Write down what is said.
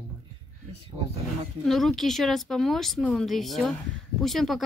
Ну, руки еще раз помоешь с мылом, да и все. Пусть он пока.